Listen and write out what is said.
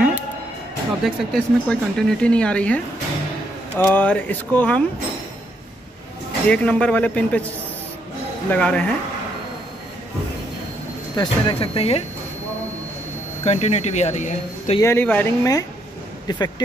तो आप देख सकते हैं इसमें कोई कंटिन्यूटी नहीं आ रही है। और इसको हम 1 नंबर वाले पिन पे लगा रहे हैं, तो इसमें देख सकते हैं ये कंटिन्यूटी भी आ रही है। तो ये वाली वायरिंग में डिफेक्टिव।